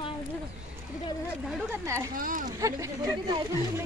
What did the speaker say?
झाडू करणार.